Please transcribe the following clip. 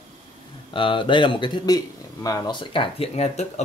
Đây là một cái thiết bị mà nó sẽ cải thiện ngay tức.